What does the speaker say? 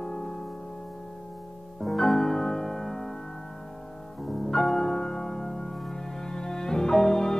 (no speech)